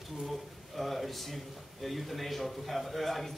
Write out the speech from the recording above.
To receive euthanasia or to have, I mean,